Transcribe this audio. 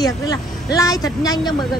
Nên là like thật nhanh nha mọi người.